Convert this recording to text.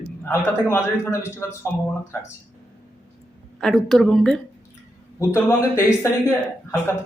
হালকা থেকে মাঝারি ধরনের বৃষ্টিপাতের সম্ভাবনা থাকছে। আর উত্তরবঙ্গে? উত্তরবঙ্গে 23 তারিখে হালকা।